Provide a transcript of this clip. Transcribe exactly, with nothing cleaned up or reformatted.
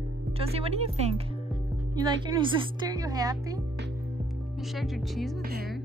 Josie, what do you think? You like your new sister? You happy? You shared your cheese with her.